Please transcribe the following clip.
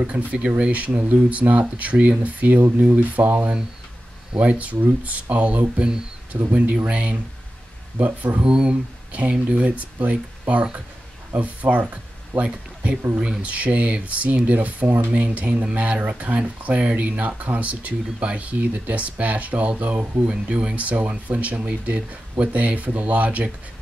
Configuration eludes not the tree in the field newly fallen, white's roots all open to the windy rain, but for whom came to its blake bark of fark like paper reams shaved, seemed it a form maintain the matter, a kind of clarity not constituted by he that dispatched, although who in doing so unflinchingly did what they for the logic.